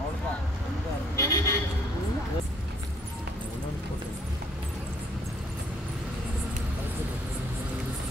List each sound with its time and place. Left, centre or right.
1.1 s vehicle: left